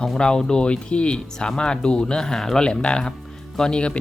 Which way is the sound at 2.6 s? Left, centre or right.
Left.